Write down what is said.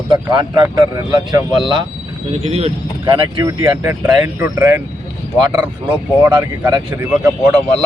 Contractor నిర్లక్ష్యం వల్ల connectivity అంటే drain to drain water flow పోవడానికి కనెక్షన్ ఇవ్వకపోవడం వల్ల.